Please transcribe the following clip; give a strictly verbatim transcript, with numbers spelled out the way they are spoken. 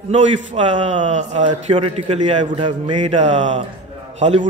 No, if uh, uh, theoretically I would have made a Hollywood.